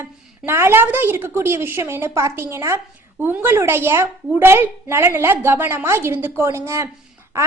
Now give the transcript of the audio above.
நாலாவதா இருக்கக்கூடிய விஷயம் என்ன பார்த்தீங்கன்னா, உங்களுடைய உடல் நலனில கவனமா இருந்துக்கோணுங்க.